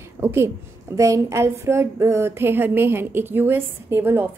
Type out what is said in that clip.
Okay, when Alfred Thayer Mahan, एक US naval